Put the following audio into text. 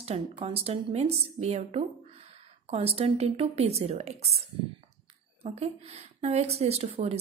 Constant means we have to constant into p0x. Okay, now x raised to 4 is